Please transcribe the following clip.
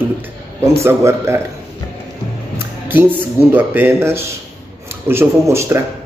Vamos aguardar 15 segundos apenas. Hoje eu vou mostrar.